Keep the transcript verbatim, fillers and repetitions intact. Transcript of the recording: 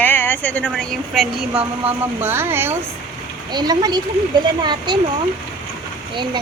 Yes, ito naman ang yung friendly Mama Mama Miles. Ayan lang, maliit lang yung dala natin, oh. Ayan lang.